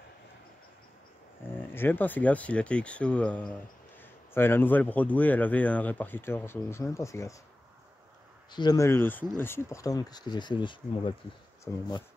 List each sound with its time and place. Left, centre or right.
1.5 s speech: centre
8.5 s speech: centre
11.7 s speech: centre